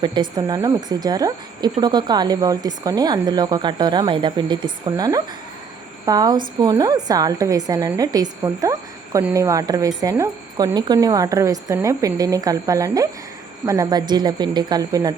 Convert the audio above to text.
పెట్టేస్తున్నాను mixie jar. ఇప్పుడు ఒక ఖాళీ బౌల్ తీసుకొని అందులో ఒక కటోరా మైదా పిండి తీసుకున్నాను. పావు స్పూను సాల్ట్ వేసానండి టీ స్పూన్తో. కొన్ని వాటర్ వేసాను. కొన్ని కొన్ని వాటర్ వేస్తూనే పిండిని కలపాలండి. మన బజ్జీల పిండి కలిపినట్టు.